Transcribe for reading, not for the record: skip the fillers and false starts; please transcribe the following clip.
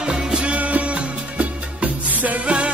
Seven.